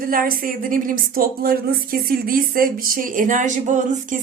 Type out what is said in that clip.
Ya da ne bileyim stoklarınız kesildiyse, bir şey enerji bağınız kesildi.